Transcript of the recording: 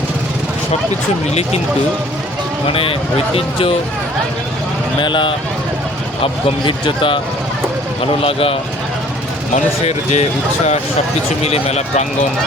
সব কিছু মিলে কিন্তু মানে ঐতিহ্য, মেলা, ভাবগম্ভীর্যতা, ভালো লাগা, মানুষের যে উচ্ছ্বাস, সব কিছু মিলে মেলা প্রাঙ্গণ।